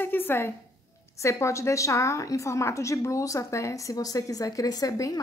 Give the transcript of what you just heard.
Quiser. Você pode deixar em formato de blusa até, se você quiser crescer bem.